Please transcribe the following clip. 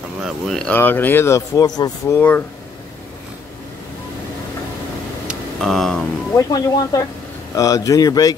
Can I get the 4 for 4? Which one you want, sir? Junior Bacon.